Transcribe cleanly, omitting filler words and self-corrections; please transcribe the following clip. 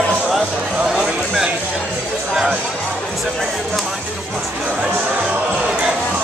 Separate your time, I get no.